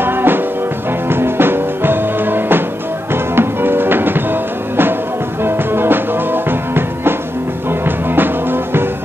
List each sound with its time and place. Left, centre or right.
0.0 s music: right